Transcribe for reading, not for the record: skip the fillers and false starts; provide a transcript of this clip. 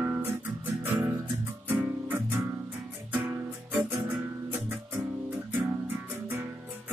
(no speech)